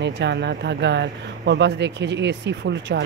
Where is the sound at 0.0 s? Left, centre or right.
Right.